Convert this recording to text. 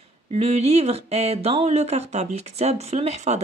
Le livre est dans le cartable. الكتاب في المحفظة.